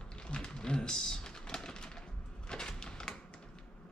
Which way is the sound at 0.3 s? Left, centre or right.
Left.